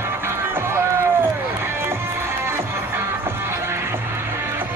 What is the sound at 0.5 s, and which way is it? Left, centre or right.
Run, right.